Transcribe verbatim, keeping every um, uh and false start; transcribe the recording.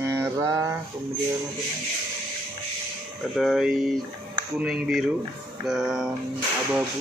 Merah, kemudian ada kuning biru dan abu-abu.